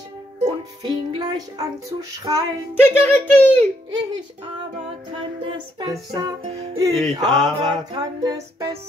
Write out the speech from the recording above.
Und fing gleich an zu schreien. Kikeriki! Ich aber kann es besser. Ich aber kann es besser.